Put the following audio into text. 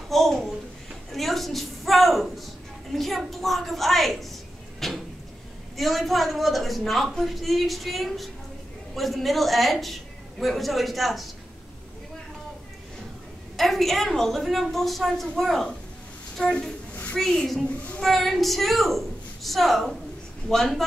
Cold, and the oceans froze and became a block of ice. The only part of the world that was not pushed to the extremes was the middle edge, where it was always dusk. Every animal living on both sides of the world started to freeze and burn too. So, one by